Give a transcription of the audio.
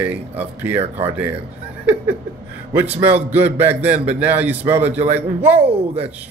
Of Pierre Cardin, which smelled good back then, but now you smell it, you're like, whoa, that's